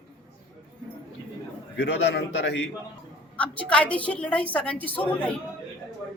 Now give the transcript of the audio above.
विरोधानंतरही आमची कायदेशीर लढाई सगळ्यांची सुरू राहील.